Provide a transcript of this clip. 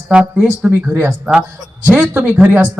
असता तेच तुम्ही घरी असता. जे तुम्ही घरी असता.